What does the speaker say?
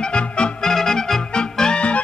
(no speech)